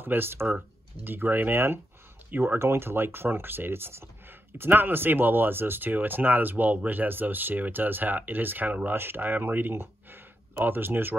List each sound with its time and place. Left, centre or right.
0.0 s speech: right